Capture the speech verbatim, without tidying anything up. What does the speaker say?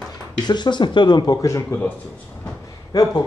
I sad šta sam hteo da vam pokažem kod osciloskopa? Evo.